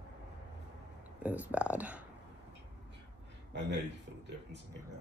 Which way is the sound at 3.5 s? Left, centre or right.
Right.